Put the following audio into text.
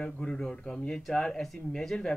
Guru.com। ये चार ऐसी मेजर।